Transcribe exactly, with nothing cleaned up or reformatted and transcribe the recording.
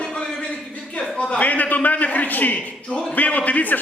Коли ви вінки складали? Ви не до мене кричіть. Ви от дивіться,